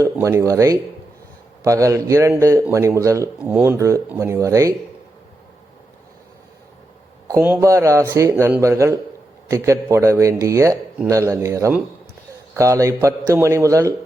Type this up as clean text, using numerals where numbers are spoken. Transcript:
மணி வரை, பகல் 2 மணி முதல் 3 மணி வரை. கும்ப ராசி நண்பர்கள் டிக்கெட் போட வேண்டிய நல்ல நேரம் காலை 10 மணி முதல்.